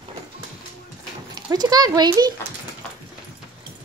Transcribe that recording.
What you got, Gravy?